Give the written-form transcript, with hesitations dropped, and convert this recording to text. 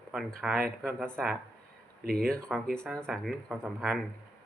ผ่อนคลาย เพิ่มทักษะ หรือความคิดสร้างสรรค์ ความสัมพันธ์